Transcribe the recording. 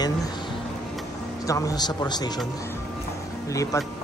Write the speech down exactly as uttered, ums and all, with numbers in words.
And dito kami sa Sapporo Station. Lipat.